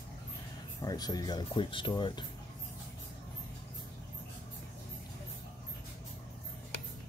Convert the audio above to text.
All right, so you got a quick start.